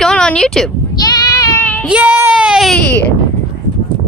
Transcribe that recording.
Going on YouTube. Yay! Yay!